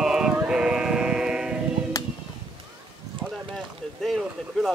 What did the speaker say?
Oleme teinud nüüd küla.